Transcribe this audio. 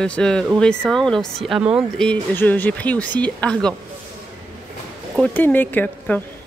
Au raisin, on a aussi amande et j'ai pris aussi argan. Côté make-up.